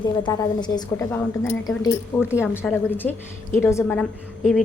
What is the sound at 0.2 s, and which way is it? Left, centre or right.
A woman's voice, centre.